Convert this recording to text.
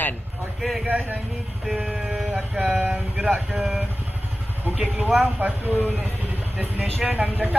Okay guys, hari ni kita akan gerak ke Bukit Keluang. Lepas tu next destination Nami cakap.